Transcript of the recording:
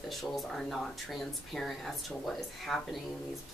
Officials are not transparent as to what is happening in these.